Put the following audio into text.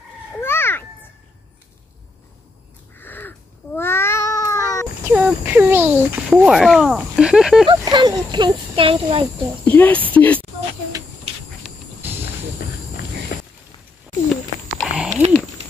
What? Wow. 1, 2, 3, 4. 4. How come you can stand like this? Yes, yes. Hey.